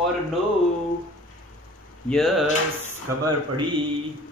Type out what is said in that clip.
Or no? Yes, ખબર પડી.